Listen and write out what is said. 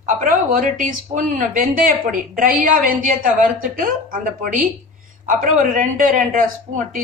அப்புறம் 1 டீஸ்பூன் வெந்தய பொடி, ட்ரையாக வெந்தயத்தை வறுத்துட்டு அந்த பொடி. அப்புறம் ஒரு 2-2.5 ஸ்பூன்.